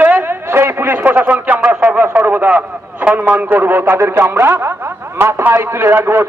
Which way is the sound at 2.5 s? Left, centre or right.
Centre.